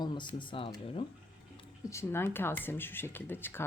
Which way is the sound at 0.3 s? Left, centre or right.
Left.